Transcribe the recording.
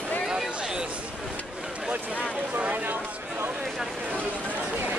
That is just. Like some people, but right now.